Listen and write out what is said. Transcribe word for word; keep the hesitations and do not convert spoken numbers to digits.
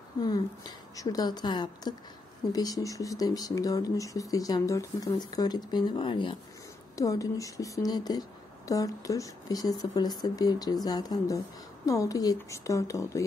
Hmm, şurada hata yaptık. Hani beşin üçlüsü demişim. dördün üçlüsü diyeceğim. dört matematik öğretmeni var ya. dördün üçlüsü nedir? dörttür. beşin sıfırlısı birdir zaten dört. Ne oldu? yetmiş dört oldu.